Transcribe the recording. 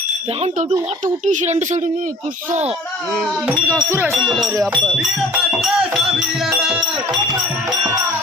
Pant அப்படியே ஓட்ட விட்டு ரெண்டு சைடுமே பெருசா. இவரு தான் சூரியவேஷம் போட்டாரு அப்ப. வீரபத்ர சாமியடா.